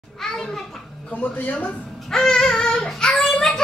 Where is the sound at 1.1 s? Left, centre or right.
Left.